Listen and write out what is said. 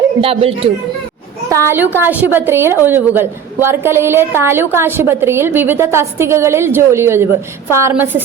22. Taluk ആശുപത്രിയിൽ ഒഴിവുകൾ. വർക്കലയിലെ താലൂക്ക് ആശുപത്രിയിൽ വിവിധ തസ്തികകളിൽ ജോലിയൊഴിവ്. ഫാർമസിസ്റ്റ്.